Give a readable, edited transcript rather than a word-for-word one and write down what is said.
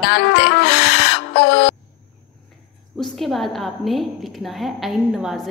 उसके बाद आपने लिखना है ऐन नवाज़।